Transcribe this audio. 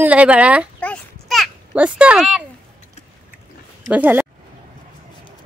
लय बाळा मस्त. बस झालं.